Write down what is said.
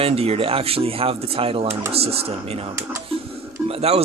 Trendier to actually have the title on your system, you know. But that was